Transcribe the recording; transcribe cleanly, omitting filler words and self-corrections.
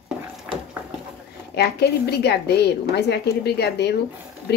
É aquele brigadeiro, mas é aquele brigadeiro.